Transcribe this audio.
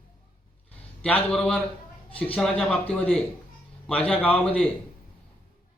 त्याचबरोबर शिक्षणाच्या बाबतीमध्ये माझ्या गावामध्ये.